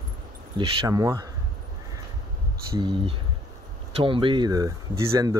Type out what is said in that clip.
Les chamois qui tombaient de dizaines de